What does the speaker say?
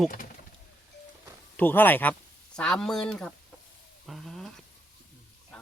ถูกเท่าไหร่ครับ 30,000ครับ ป๊าด